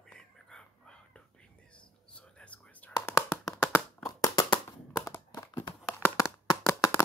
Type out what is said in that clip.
Minute makeup, how to doing this. So let's go start.